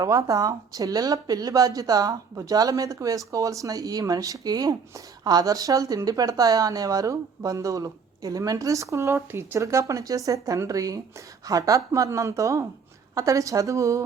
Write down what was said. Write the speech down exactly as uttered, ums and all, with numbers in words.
తర్వాత చెల్లెళ్ళ పెళ్లి బాధ్యత భుజాల మీదకు వేసుకోవాల్సిన ఈ మనిషికి ఆదర్శాలు తిండి పెడతాయా అనేవారు బంధువులు. ఎలిమెంటరీ స్కూల్లో టీచర్గా పనిచేసే తండ్రి హఠాత్ మరణంతో అతడి చదువు.